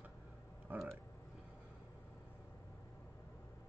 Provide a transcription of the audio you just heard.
All right.